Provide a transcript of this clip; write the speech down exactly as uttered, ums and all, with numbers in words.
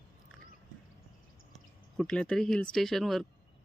कुठल्या तरी हिल स्टेशनवर.